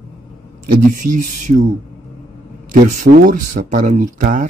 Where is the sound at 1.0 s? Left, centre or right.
Right.